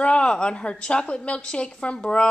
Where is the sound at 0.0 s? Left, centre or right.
Left.